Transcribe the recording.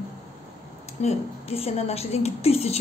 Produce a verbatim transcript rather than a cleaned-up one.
Ну, если на наши деньги тысячи.